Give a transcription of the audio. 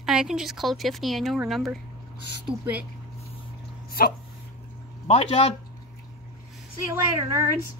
I can just call Tiffany. I know her number. Stupid. So, bye, Chad. See you later, nerds.